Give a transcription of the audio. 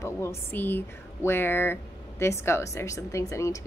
But we'll see where this goes. There's some things that need to be